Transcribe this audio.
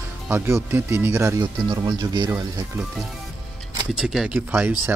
आगे होती है 3 ही गरारी होती है नॉर्मल जो गियर वाली साइकिल होती है। पीछे क्या है कि 5, 7।